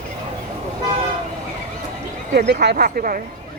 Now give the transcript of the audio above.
เปลี่ยนไปขายผักดีกว่าไหม